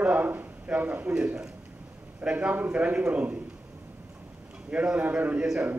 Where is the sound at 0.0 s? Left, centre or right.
Right.